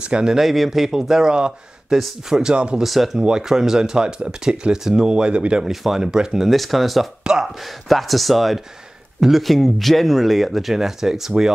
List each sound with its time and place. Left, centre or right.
0.0 s speech: centre
0.4 s speech: centre
2.5 s speech: right
2.8 s speech: centre
5.7 s speech: centre
6.5 s speech: centre